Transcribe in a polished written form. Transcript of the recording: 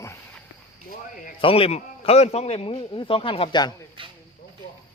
สองเหลี่ยมเขาเอิ้นสองเหลี่ยมมือสองขั้นครับอาจารย์